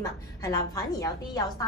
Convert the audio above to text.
紋，係啦，反而有啲有。